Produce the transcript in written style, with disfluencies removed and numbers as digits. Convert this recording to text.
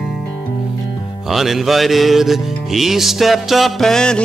Uninvited, he stepped up and